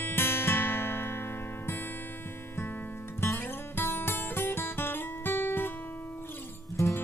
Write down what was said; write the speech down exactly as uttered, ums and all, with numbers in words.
(no speech)